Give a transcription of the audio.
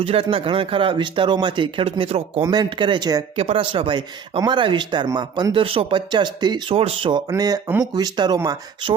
ગુજરાતના ઘણા ખરા વિસ્તારોમાંથી ખેડૂત મિત્રો કોમેન્ટ કરે છે કે પરાશરાભાઈ, અમારા વિસ્તારમાં 1550થી 1600 અને અમુક વિસ્તારોમાં